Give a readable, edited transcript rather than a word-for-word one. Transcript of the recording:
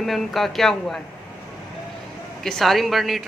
में उनका क्या हुआ है कि सारी बर्नी।